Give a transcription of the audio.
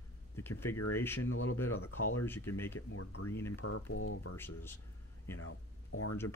The configuration a little bit of the colors. You can make it more green and purple versus, you know, orange and